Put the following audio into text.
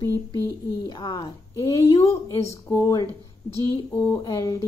AU is gold, GOLD.